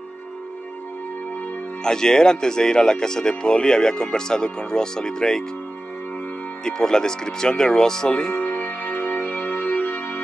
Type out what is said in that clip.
Ayer, antes de ir a la casa de Polly, había conversado con Rosalie Drake, y por la descripción de Rosalie.